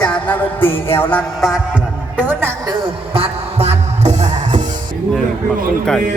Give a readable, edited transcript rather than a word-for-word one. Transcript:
จารย์นักดนตรีแอวลั่นปัด เดินนางเดินปัดปัด นี่หมากกุ้งไก่